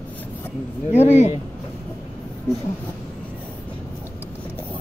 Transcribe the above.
Yuri. Dito.